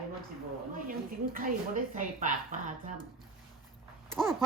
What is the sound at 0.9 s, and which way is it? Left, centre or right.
Speech, right.